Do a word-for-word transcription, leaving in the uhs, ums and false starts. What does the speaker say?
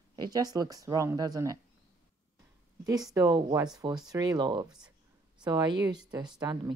It just looks wrong, doesn't it? This dough was for three loaves, so I used the stand.